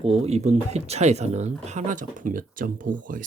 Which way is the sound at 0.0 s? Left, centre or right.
Right.